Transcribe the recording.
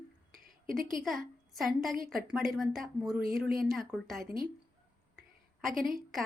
ಇದಕ್ಕೀಗ ಸಣ್ಣದಾಗಿ ಕಟ್ ಮಾಡಿರುವಂಥ 3 ಈರುಳ್ಳಿಯನ್ನು ಹಾಕ್ಕೊಳ್ತಾ ಇದ್ದೀನಿ. ಹಾಗೆಯೇ.